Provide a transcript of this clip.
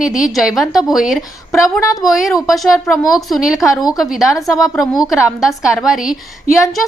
प्रतिनिधी जयवंत भोईर, प्रभुनाथ भोईर, उपशहर प्रमुख सुनील खारूक, विधानसभा प्रमुख रामदास कारभारी यांच्या.